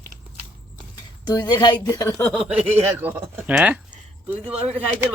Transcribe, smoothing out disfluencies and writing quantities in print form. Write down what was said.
তুই যে খাইতে। হ্যাঁ, তুই তো বরবটি খাইতে।